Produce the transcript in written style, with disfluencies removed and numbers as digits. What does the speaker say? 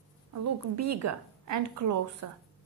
Look bigger and closer.